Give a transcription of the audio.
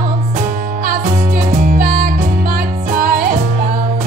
I strip back my tired.